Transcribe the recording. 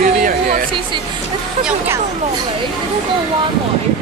呢樣嘢。黐線，你睇勇敢落嚟，你睇嗰個彎位。